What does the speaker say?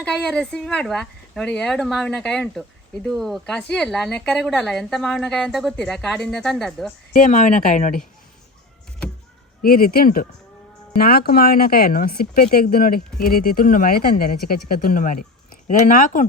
ಕಾಯಿಯ recipe ಮಾಡುವ. ನೋಡಿ, ಎರಡು ಮಾವಿನಕಾಯಿ ಉಂಟು. ಇದು ಕಸಿ ಅಲ್ಲ, ನೆಕ್ಕರೆ ಕೂಡ ಅಲ್ಲ, ಎಂತ ಮಾವಿನಕಾಯಿ ಅಂತ ಗೊತ್ತಿಲ್ಲ, ಕಾಡಿಂದ ತಂದದ್ದು. ಇದೇ ಮಾವಿನಕಾಯಿ ನೋಡಿ, ಈ ರೀತಿ ಉಂಟು. ನಾಲ್ಕು ಮಾವಿನಕಾಯಿಯನ್ನು ಸಿಪ್ಪೆ ತೆಗೆದು ನೋಡಿ, ಈ ರೀತಿ ತುಂಡು ಮಾಡಿ ತಂದೇನೆ, ಚಿಕ್ಕ ಚಿಕ್ಕ ತುಂಡು ಮಾಡಿ. ಇದರಲ್ಲಿ ನಾಲ್ಕು ಉಂಟು.